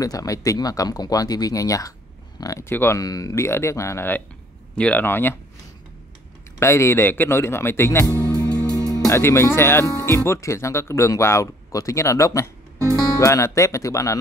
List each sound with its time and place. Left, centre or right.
0.0 s speech: left
2.4 s speech: left
2.7 s speech: left
3.0 s speech: left
3.4 s speech: left
4.7 s speech: centre
6.6 s speech: left
8.6 s music: left
9.1 s speech: left